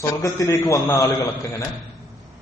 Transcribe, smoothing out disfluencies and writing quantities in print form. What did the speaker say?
സ്വർഗത്തിലേക്ക് വന്ന ആളുകളൊക്കെ ഇങ്ങനെ.